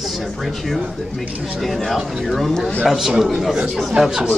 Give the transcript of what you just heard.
Separates you, that makes you stand out in your own world? Absolutely nothing. Absolutely.